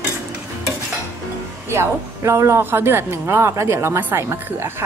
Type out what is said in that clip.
เดี๋ยวเรารอเขาเดือดหนึ่งรอบแล้วเดี๋ยวเรามาใส่มะเขือค่ะ